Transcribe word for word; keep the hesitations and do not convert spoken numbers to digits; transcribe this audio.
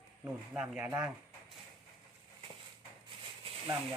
นู่นน้ำยานาง น้ำยา